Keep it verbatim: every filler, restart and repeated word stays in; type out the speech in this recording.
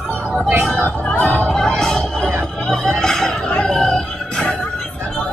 Banged on the wall, yeah.